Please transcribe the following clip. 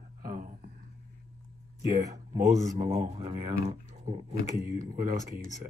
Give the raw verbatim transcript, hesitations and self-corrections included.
Um, yeah, Moses Malone. I mean, I don't, what can you, what else can you say?